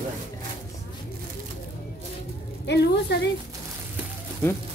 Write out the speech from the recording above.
Él usa, dice.